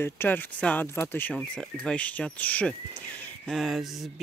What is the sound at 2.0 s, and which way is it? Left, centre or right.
Speech, left.